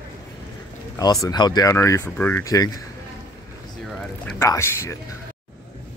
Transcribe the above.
Allison, how down are you for Burger King? 0 out of 10. Ah, shit.